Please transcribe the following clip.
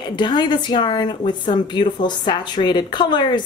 Dye this yarn with some beautiful saturated colors.